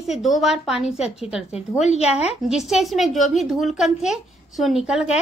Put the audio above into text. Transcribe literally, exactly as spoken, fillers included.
इसे दो बार पानी से अच्छी तरह से धो लिया है, जिससे इसमें जो भी धूलकण थे सो निकल गए।